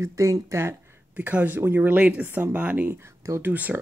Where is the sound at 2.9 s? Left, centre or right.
Right.